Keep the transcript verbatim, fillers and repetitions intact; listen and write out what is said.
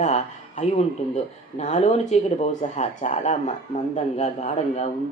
అయి ఉంటుందో. నాలోని చీకటి బహుశా చాలా మందంగా, గాఢంగా ఉంది.